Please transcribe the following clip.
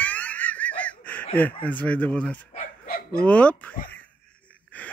Ia, hai să mai dăm o dată. Op!